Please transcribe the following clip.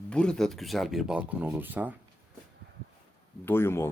Burada güzel bir balkon olursa doyum.